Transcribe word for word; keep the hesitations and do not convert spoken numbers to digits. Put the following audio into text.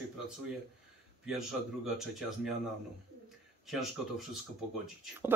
Pracuję, pierwsza, druga, trzecia zmiana, no ciężko to wszystko pogodzić. No.